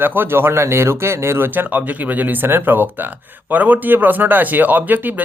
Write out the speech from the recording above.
দেখো জওহরলাল নেহরুকে। নেহরু হচ্ছেন অবজেক্টিভ রেজলিউশনের প্রবক্তা। পরবর্তী যে প্রশ্নটা আছে, অবজেক্টিভ